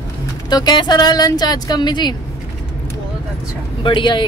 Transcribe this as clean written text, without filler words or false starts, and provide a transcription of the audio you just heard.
तो कैसा रहा लंच आज का अम्मी जी? बहुत अच्छा, बढ़िया।